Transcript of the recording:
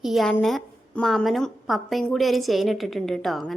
ഇയാന് മാമനും പപ്പയും കൂടി ഒരു ചെയിൻ ഇട്ടിട്ടുണ്ട് കേട്ടോ. അങ്ങനെ.